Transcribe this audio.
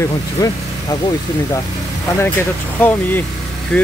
건축을 하고 있습니다. 하나님께서 처음 이 교회.